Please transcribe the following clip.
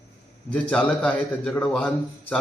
जे चालक आहे त्यांच्याकडे वाहन.